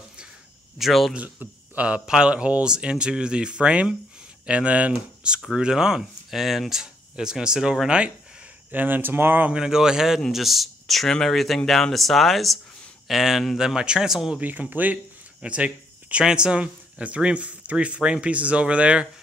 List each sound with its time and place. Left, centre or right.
0.7 s speech: centre
1.1 s a man's voice: right
2.0 s speech: centre
8.7 s speech: right
9.5 s speech: centre
14.4 s speech: right